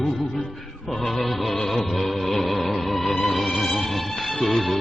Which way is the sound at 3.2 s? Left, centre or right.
Centre.